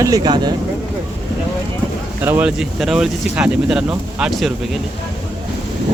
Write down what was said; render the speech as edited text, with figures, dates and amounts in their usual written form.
कुठली खाद आहे? रवळजी. तर रवळजीची खाद आहे मित्रांनो, 800 रुपये गेली.